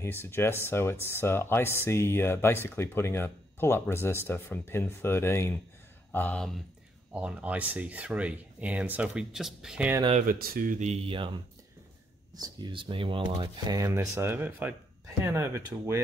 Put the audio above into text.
He suggests. So it's IC basically putting a pull-up resistor from pin 13 on IC3. And so if we just pan over to the, excuse me while I pan this over, if I pan over to where